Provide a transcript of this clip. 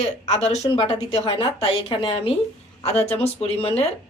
আদা রসুন বাটা দিতে হয় না, তাই এখানে আমি আধা চামচ পরিমাণের।